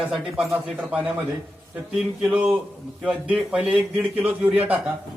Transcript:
त्यासाठी 50 लिटर पाण्यामध्ये ते 3 किलो किंवा पहिले 1-1.5 किलोच युरिया टाका.